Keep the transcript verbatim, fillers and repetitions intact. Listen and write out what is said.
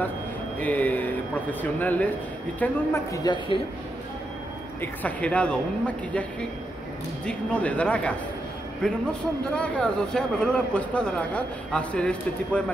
Eh, profesionales y traen un maquillaje exagerado, un maquillaje digno de dragas, pero no son dragas, o sea, mejor hubieran puesto a dragas a hacer este tipo de maquillaje.